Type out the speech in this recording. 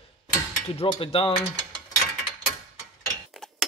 To drop it down.